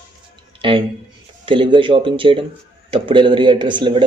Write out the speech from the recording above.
And తెలివిగా shopping చేయడం, తప్పు డెలివరీ అడ్రస్లు ఇవ్వడం.